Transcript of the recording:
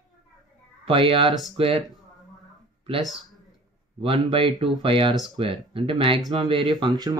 Pi r square plus 1 by 2 pi r square. అంటే maximum area function.